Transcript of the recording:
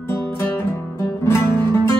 (no speech)